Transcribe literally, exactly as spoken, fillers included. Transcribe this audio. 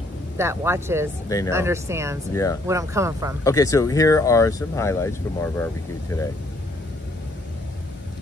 That watches They know. Yeah. Understands what I'm coming from. Okay, so here are some highlights from our barbecue today.